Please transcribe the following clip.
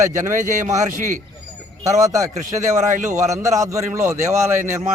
జనమేజయ మహర్షి, తర్వాత కృష్ణదేవరాయలు వారందరి ఆధ్వర్యంలో దేవాలయ నిర్మాణం.